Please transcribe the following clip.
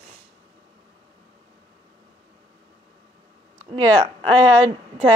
Yeah, I had to